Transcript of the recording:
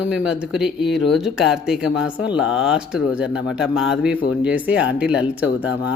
మీ మధుకురి. ఈరోజు కార్తీక మాసం లాస్ట్ రోజు అన్నమాట. మాధవి ఫోన్ చేసి ఆంటీ లలిత చదువుతామా